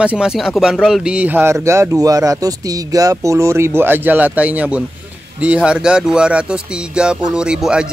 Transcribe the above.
Masing-masing aku bandrol di harga 230.000 aja latainya bun. Di harga 230.000 aja.